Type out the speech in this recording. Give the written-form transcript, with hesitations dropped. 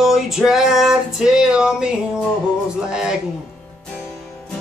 You tried to tell me what was lacking.